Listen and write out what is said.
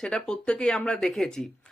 সেটা প্রত্যেকেই আমরা দেখেছি।